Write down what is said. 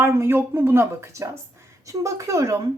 Var mı yok mu buna bakacağız. Şimdi bakıyorum.